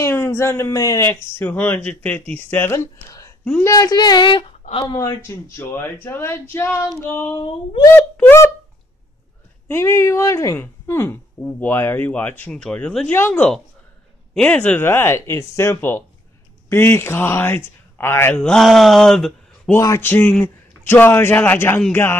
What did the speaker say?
Underman X257. Now today, I'm watching George of the Jungle. Whoop whoop! You may be wondering, why are you watching George of the Jungle? The answer to that is simple. Because I love watching George of the Jungle.